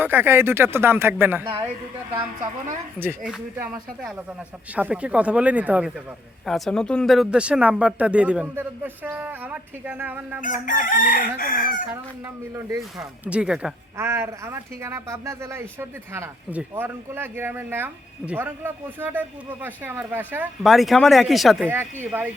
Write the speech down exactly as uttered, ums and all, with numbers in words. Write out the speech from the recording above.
কাকা, এই দুটার তো দাম থাকবে না? না, এই দুইটার দাম চাবো না। জি। এই দুইটা আমার সাথে আলোচনা সাপেক্ষে কথা বলে নিতে হবে। নিতে পারবে। আচ্ছা, নতুনদের উদ্দেশ্যে নাম্বারটা দিয়ে দিবেন। নতুনদের উদ্দেশ্যে আমার ঠিকানা, আমার নাম মোহাম্মদ মিলন হোসেন, আমার ফার্মের নাম মিলন ডেইরি ফার্ম। জি কাকা। আর আমার ঠিকানা পাবনা জেলা ঈশ্বরদী থানা, জি। অরণখোলা গ্রামের নাম, জি। অরণখোলা পশুহাটের পূর্ব পাশে আমার বাসা। বাড়ি খামার একই সাথে? একই বাড়ি।